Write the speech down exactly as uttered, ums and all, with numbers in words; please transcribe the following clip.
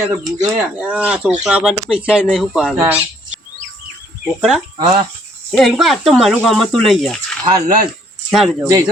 તો ભૂજો યાર. આ છોકરા માટે પૈસા નહીં, શું કરવાનું? છોકરા. હા. એ એમ કહો, આજ તો મારું ગામમાં તું લઈ જા. હા, લજ. ચાલ જવું. બે.